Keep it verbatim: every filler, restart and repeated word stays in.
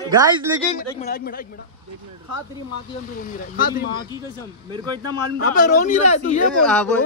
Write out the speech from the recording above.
Guys लेकिन एक minute एक मिनट एक मिनट, खा तेरी माँ की कसम, तू रो नहीं रहा है। खा तेरी माँ की कसम, मेरे को इतना मालूम था। अबे रो नहीं रहा है तू, ये बोल। हाँ, वो।